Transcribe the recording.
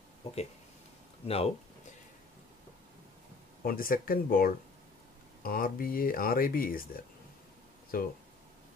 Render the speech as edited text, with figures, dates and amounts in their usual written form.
Okay, now on the second ball RAB is there. So